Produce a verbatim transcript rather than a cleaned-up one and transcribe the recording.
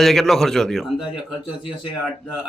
કેટલો ખર્ચો થયો? અંદાજે ખર્ચો થયો છે આઠ.